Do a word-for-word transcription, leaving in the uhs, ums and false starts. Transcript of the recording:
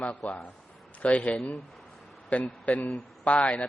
มากกว่า เคยเห็น เป็นเป็นป้ายนะ